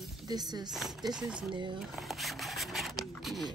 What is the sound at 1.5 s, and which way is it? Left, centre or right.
Speech, centre.